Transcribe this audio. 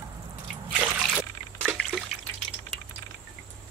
(no speech)